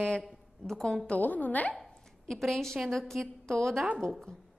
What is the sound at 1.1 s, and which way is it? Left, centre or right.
Speech, left.